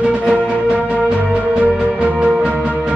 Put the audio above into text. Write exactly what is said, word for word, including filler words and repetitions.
(no speech)